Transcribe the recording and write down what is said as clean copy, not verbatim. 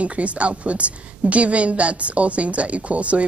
Increased output, given that all things are equal. So